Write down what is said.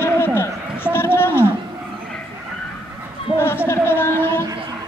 Startováno. Bylo odstartováno.